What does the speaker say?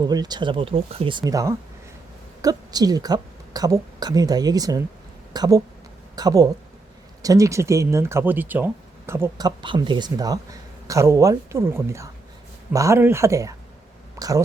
법을 찾아보도록 하겠습니다. 껍질갑, 갑옷갑입니다. 여기서는 갑옷, 갑옷, 전쟁 칠 때 있는 갑옷 있죠? 갑옷, 갑 하면 되겠습니다. 가로왈 뚫을 겁니다. 말을 하되 가로.